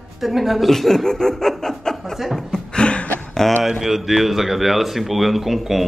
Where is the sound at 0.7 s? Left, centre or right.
Centre.